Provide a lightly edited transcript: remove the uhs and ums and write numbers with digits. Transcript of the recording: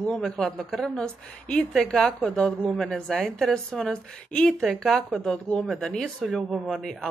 Odglume hladnokrvnost, itekako da odglume nezainteresovanost, itekako da odglume da nisu ljubomorni, a